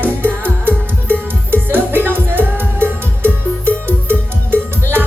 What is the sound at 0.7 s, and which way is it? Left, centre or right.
Music, right.